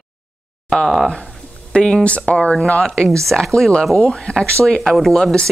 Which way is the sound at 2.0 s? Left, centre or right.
Left.